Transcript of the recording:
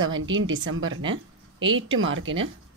17 ഡിസംബറിന് 8 മാർക്കിന്.